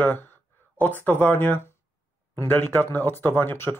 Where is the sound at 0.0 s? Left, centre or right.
Left.